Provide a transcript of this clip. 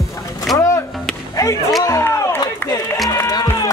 ATL!